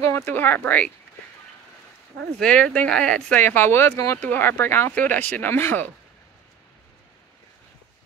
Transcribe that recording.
Going through heartbreak. I said everything I had to say. If I was going through a heartbreak, I don't feel that shit no more.